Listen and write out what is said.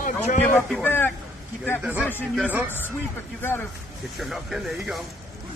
Don't give up your back. Keep that position. Use it to sweep if you got to. Get your hook in. There you go.